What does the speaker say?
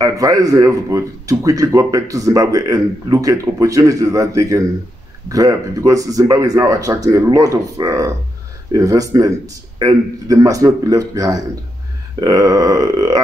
Advising everybody to quickly go back to Zimbabwe and look at opportunities that they can grab, because Zimbabwe is now attracting a lot of investment and they must not be left behind.